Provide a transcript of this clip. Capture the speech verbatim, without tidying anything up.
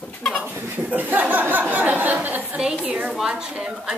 No. Stay here, watch him.